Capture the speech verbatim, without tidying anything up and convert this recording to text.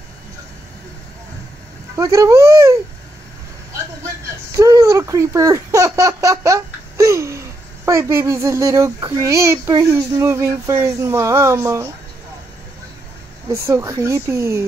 Look at him, boy! I'm a witness. You little creeper. My baby's a little creeper. He's moving for his mama. It's so creepy.